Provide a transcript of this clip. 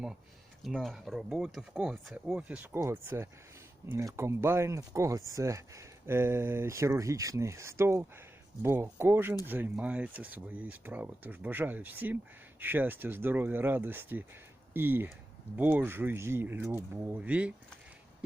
На роботу, в кого це офіс, в кого це комбайн, в кого це хірургічний стол, бо кожен займається своєю справою. Тож бажаю всім щастя, здоров'я, радості і Божої любові.